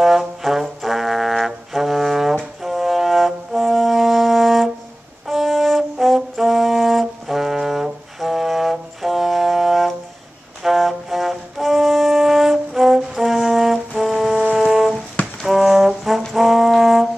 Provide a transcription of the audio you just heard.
(no speech)